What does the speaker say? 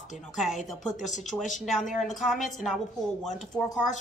Okay, they'll put their situation down there in the comments, and I will pull 1 to 4 cards.